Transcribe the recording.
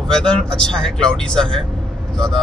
Weather अच्छा है, cloudy सा है, ज़्यादा।